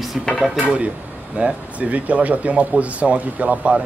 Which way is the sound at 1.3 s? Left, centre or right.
Right.